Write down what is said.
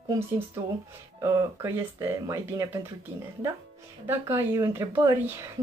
Cum simți tu că este mai bine pentru tine, da? Dacă ai întrebări,